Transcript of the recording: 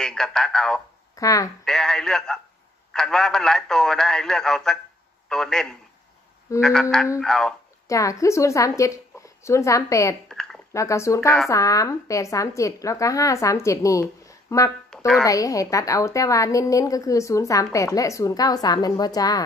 องก็ตัดเอา ค่ะ แต่ให้เลือก คันว่ามันหลายโตนะ ให้เลือกเอาสักโตเน้น แล้วก็ตัดเอา จ้ะ คือ 037 038 แล้วก็ 093 837 แล้วก็ 537 นี่ มักโตใดให้ตัดเอา แต่ว่าเน้นๆ ก็คือ 038 และ 093 แม่นบ่จ้า